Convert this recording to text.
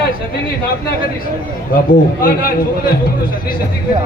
સતીની સ્થાપના કરીશ. બાપુ. અને આ છોકરે છોકરું સતી સતી કરી.